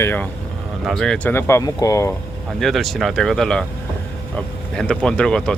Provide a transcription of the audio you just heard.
나중에 저녁밥 먹고 한 8시나 되거들라 핸드폰 들고 또.